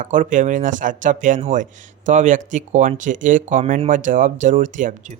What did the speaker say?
ઠાકોર ફેમિલીના સાચા ફેન હોય તો આ વ્યક્તિ કોણ છે એ કોમેન્ટમાં જવાબ જરૂરથી આપજો.